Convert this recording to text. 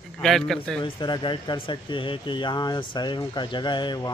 Guide करते हैं? इस तरह गाइड कर सकते हैं कि यहाँ सैरों का जगह है, वहाँ।